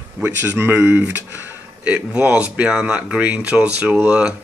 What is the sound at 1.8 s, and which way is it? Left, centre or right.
Speech, centre.